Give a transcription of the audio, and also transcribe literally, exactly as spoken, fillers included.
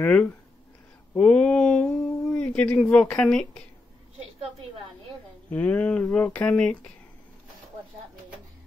No. Oh, you're getting volcanic. So it's got to be around here then. Yeah, volcanic. What's that mean?